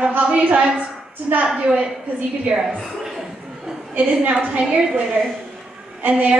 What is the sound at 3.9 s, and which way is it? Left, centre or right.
A woman's voice, right.